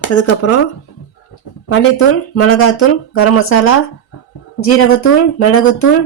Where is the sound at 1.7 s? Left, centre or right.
Left.